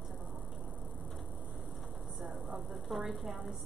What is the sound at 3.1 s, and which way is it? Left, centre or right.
Speech, centre.